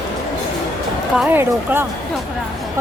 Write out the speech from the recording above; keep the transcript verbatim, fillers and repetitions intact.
काय आहे, ढोकळा? ढोकळा.